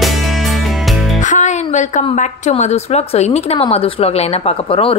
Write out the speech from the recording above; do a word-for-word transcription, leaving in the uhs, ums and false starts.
Hi and welcome back to Madhu's vlog. So இன்றைக்கி நம்ம மதுஸ் vlogல என்ன பார்க்க போகிறோம்? ஒரு